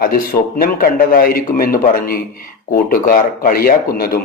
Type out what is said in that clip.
അത് സ്വപ്നം കണ്ടതായിരിക്കുമെന്ന് പറഞ്ഞ് കൂട്ടുകാർ കളിയാക്കുന്നതും.